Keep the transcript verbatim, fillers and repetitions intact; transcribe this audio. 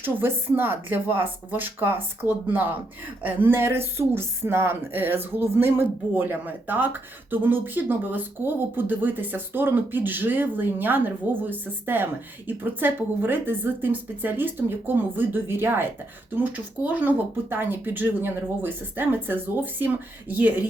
Весна для вас важка, складна, е, нересурсна, е, з головними болями, так, то необхідно обов'язково подивитися в сторону підживлення нервової системи і про це поговорити з тим спеціалістом, якому ви довіряєте. Тому що в кожного питання підживлення нервової системи це зовсім є.